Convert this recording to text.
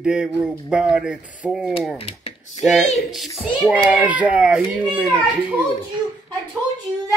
That robotic form. That is quasi-human appeal. I told you.